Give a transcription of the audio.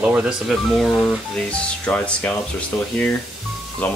Lower this a bit more. These dried scallops are still here.